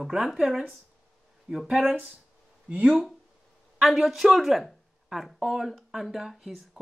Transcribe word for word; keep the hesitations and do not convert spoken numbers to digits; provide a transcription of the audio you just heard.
Grandparents, your parents, you, and your children are all under his.